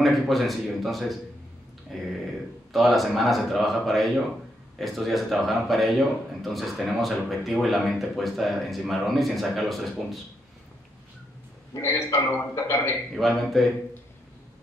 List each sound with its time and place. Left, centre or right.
0.0 s speech: centre
11.8 s a man's voice: left
13.1 s speech: centre